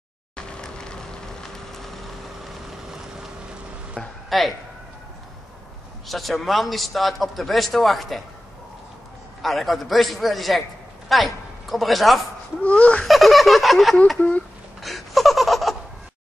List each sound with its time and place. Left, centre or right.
0.4 s vehicle: centre
4.0 s speech: centre
4.3 s speech: centre
6.0 s a man's voice: centre
9.4 s a man's voice: centre
12.6 s a sound: left
13.0 s a man's voice: centre
14.8 s laughter: centre